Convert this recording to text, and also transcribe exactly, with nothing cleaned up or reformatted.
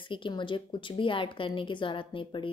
कि मुझे कुछ भी ऐड करने की ज़रूरत नहीं पड़ी।